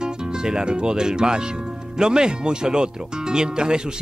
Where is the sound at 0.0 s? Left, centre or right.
Right.